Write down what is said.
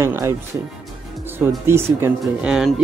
I would say. So this you can play. And